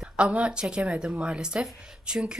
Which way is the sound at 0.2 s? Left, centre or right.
Right.